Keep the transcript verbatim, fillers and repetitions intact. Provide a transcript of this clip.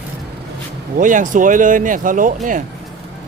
โอ้ยอย่างสวยเลยเนี่ยคาโละเนี่ย